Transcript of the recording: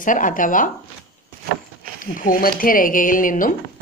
അഥവാ ഭൂമധ്യരേഖയിൽ നിന്നും.